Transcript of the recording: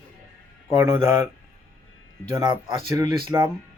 কর্ণধার জনাব আসিরুল ইসলাম।